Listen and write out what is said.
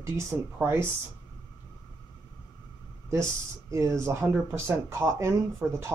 Decent price. This is 100% cotton for the top.